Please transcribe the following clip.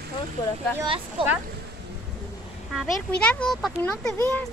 Vamos por acá. Dio asco. ¿Acá? A ver, cuidado, para que no te veas.